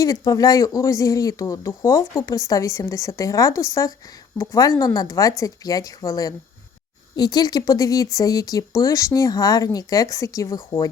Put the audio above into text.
І відправляю у розігріту духовку при 180 градусах буквально на 25 хвилин. І тільки подивіться, які пишні, гарні кексики виходять.